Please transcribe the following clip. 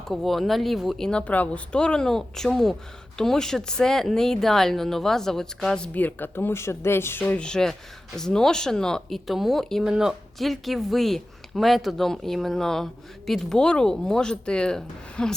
На ліву і на праву сторону. Чому? Тому що це не ідеально нова заводська збірка, тому що десь щось вже зношено, і тому іменно тільки ви методом іменно підбору можете.